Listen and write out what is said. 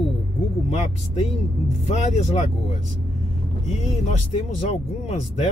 Google Maps tem várias lagoas e nós temos algumas delas.